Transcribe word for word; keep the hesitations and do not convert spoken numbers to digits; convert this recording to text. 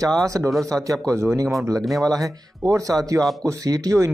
Dollar साथियों आपका joining amount लगने वाला है। और साथियों आपको C T O.